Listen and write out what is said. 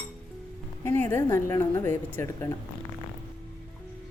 ഇനി ഇത് നല്ലോണം ഒന്ന് വേവിച്ചെടുക്കണം.